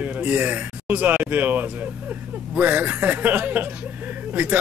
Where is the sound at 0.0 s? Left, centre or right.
Right.